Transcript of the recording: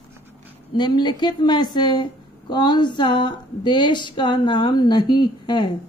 निम्नलिखित में से कौन सा देश का नाम नहीं है?